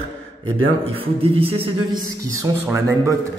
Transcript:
Eh bien, il faut dévisser ces deux vis qui sont sur la Ninebot.